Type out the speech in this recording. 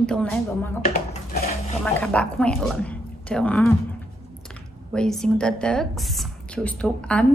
Então, né, vamos acabar com ela. Então, wheyzinho da Dux, que eu estou amando.